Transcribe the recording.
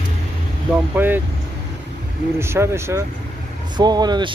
لامپای نور شبشه فوق العاده.